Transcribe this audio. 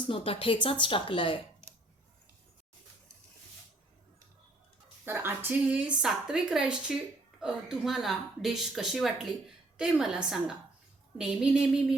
नव्हता, ठेचाच टाकला आहे. तर आजची ही सात्विक राईसची तुम्हाला डिश कशी वाटली ते मला सांगा. नेहमी नेहमी मी.